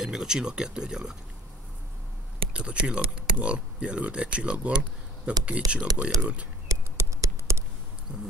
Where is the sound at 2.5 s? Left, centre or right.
Centre.